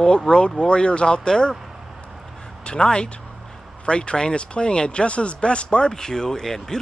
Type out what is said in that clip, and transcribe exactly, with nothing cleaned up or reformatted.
Road Warriors out there. Tonight, Freight Train is playing at Jess's Best Barbecue in beautiful.